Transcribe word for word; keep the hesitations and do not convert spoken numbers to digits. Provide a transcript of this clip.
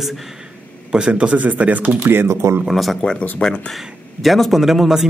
Pues entonces estarías cumpliendo con, con los acuerdos. Bueno, ya nos pondremos más